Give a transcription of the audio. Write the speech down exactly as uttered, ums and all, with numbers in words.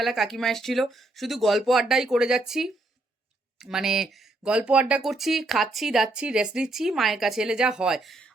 কাকিমা এসেছিল, শুধু গল্প আড্ডাই করে যাচ্ছি, মানে গল্প আড্ডা করছি, খাচ্ছি দাচ্ছি, রেস্ট নিচ্ছি। মায়ের কাছে এলে যা হয়।